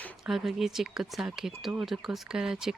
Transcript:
ಹಾಗಾಗಿ ಚಿಕ್ಕದು ಸಾಕಿತ್ತು. ಅದಕ್ಕೋಸ್ಕರ ಚಿಕ್ಕ.